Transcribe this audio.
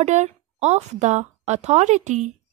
Order of the authority.